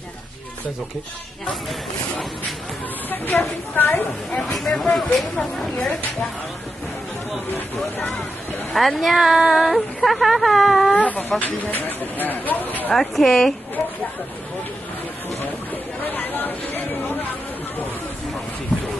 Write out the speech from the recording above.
That's okay. 안녕. 하하하. Okay.